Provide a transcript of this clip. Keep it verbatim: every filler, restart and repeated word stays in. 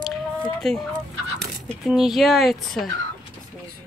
Это, это не яйца. Снизу.